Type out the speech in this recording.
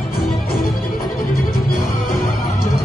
(no speech)